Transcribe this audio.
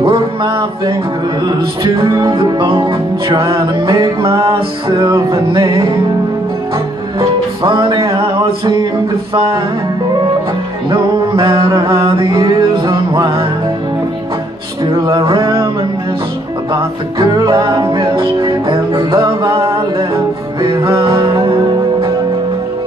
Work my fingers to the bone, trying to make myself a name. Funny how I seem to find, no matter how the years unwind, still I reminisce about the girl I miss and the love I left behind.